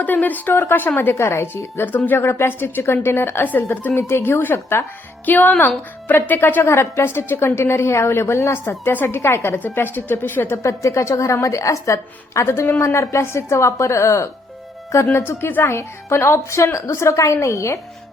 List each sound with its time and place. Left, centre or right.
0.0 s a woman's voice: left
8.8 s a woman's voice: left
9.0 s a woman's voice: left
10.6 s speech: left